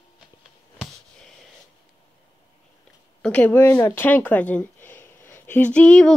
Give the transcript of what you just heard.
Okay, we're in our 10th question. Who's the evil